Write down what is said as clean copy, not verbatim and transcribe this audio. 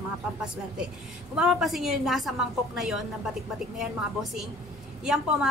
Mga pampaswerte. Kung mapapansin nyo, nasa mangkok na yon, na batik-batik na yan mga bossing. Yan po mga